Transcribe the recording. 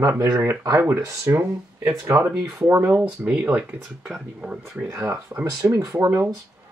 Not measuring it. I would assume it's got to be 4 mils. Maybe, like, it's got to be more than 3.5. I'm assuming 4 mils.